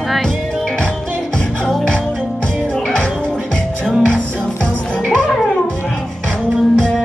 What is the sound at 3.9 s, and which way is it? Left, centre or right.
Music, centre.